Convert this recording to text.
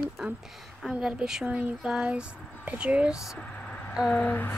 I'm gonna be showing you guys pictures of.